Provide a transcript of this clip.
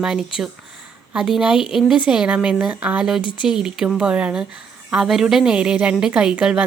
തീരുമാനിച്ചു. അതിനായി എന്ത് ചെയ്യണമെന്ന് ആലോചിച്ച് ഇരിക്കുമ്പോഴാണ് അവരുടെ നേരെ രണ്ട് കൈകൾ.